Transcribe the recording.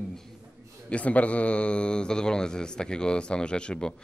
Jestem bardzo zadowolony z takiego stanu rzeczy, bo